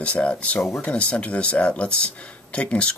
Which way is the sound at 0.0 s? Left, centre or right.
Centre.